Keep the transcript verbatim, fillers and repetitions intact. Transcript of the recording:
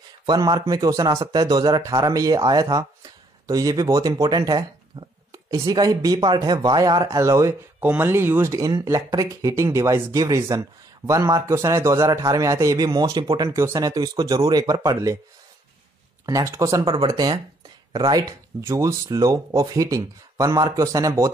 One mark में question आ सकता है, दो हज़ार अठारह में ये आया था, तो ये भी बहुत इंपॉर्टेंट है। इसी का ही बी पार्ट है, why are alloy commonly used in electric heating device, give reason. One mark question है, दो हज़ार अठारह में आया था, ये भी most important question है, तो इसको जरूर एक बार पढ़ ले। नेक्स्ट क्वेश्चन पर बढ़ते हैं, write Joule's law of heating. One mark question है, बहुत।